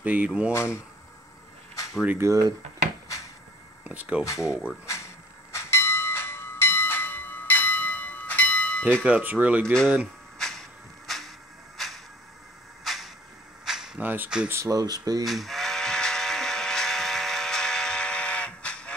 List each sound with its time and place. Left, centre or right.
0.0 s speech: right
0.5 s speech: left
2.1 s speech: right
3.8 s speech: centre
4.2 s speech: left
4.5 s speech: centre
4.8 s bell: left; by 8.8 s centre
9.0 s speech: right
10.4 s a sound: centre
14.0 s speech: right
14.5 s speech: right
14.8 s speech: right
15.2 s a sound: centre